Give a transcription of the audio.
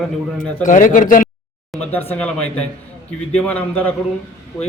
निवडून येण्याचा कार्यकर्त्यांना मतदारसंघाला माहीत आहे की विद्यमान आमदाराकडून.